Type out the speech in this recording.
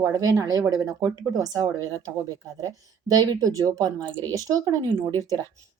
ಒಡವೆನ, ಹಳೆ ಒಡವೆನ ಕೊಟ್ಬಿಟ್ಟು ಹೊಸ ಒಡವೆನ ತಗೋಬೇಕಾದ್ರೆ ದಯವಿಟ್ಟು ಜೋಪಾನವಾಗಿರಿ. ಎಷ್ಟೋ ಕಡೆ ನೀವು ನೋಡಿರ್ತೀರ.